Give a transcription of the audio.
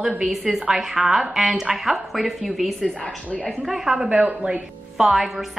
The vases I have, and I have quite a few vases actually. I think I have about like 5 or 7.